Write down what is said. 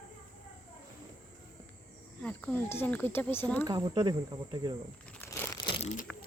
আর কোনো ডিজাইন খুঁজে পাইছে না। কাপড়টা দেখুন, কাপড়টা কিরকম।